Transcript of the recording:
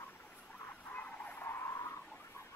(no speech)